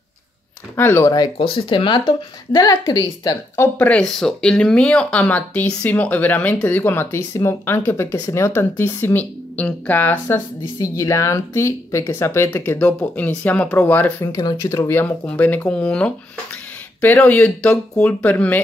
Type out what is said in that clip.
Allora, ecco, ho sistemato. Della Crystal ho preso il mio amatissimo, e veramente dico amatissimo, anche perché se ne ho tantissimi in casa di sigillanti, perché sapete che dopo iniziamo a provare finché non ci troviamo con bene con uno. Però io il Top Cool per me.